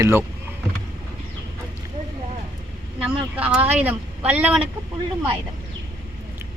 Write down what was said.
Yellow. நம்மளுக்கு ஆயுதம், வல்லவனுக்கு புல்லும் ஆயுதம்.